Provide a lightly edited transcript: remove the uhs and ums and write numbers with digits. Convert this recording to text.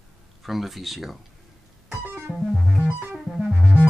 From the VCO.